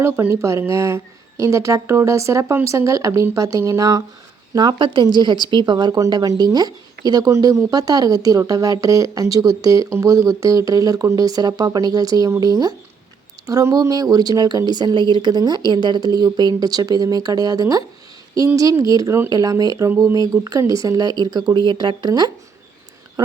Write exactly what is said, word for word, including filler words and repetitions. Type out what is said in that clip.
பண்ணி பாருங்கள். இந்த டிராக்டரோட சிறப்பம்சங்கள் அப்படின்னு பார்த்தீங்கன்னா நாற்பத்தஞ்சு ஹெச்பி பவர் கொண்ட வண்டிங்க. இதை கொண்டு முப்பத்தாறு கத்தி ரொட்டவேட்ரு, அஞ்சு கொத்து, ஒம்பது கொத்து ட்ரெய்லர் கொண்டு சிறப்பாக பணிகள் செய்ய முடியுங்க. ரொம்பவுமே ஒரிஜினல் கண்டிஷனில் இருக்குதுங்க. எந்த இடத்துலையும் பெயிண்ட் டச்சப் எதுவுமே கிடையாதுங்க. இன்ஜின், கீர் கிரவுண்ட் எல்லாமே ரொம்பவுமே குட் கண்டிஷனில் இருக்கக்கூடிய டிராக்டருங்க.